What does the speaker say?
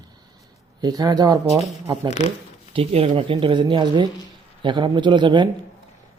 এখানে যাওয়ার পর আপনাকে ঠিক এরকম একটা ইন্টারফেসে নিয়ে আসবে। এখন আপনি চলে যাবেন।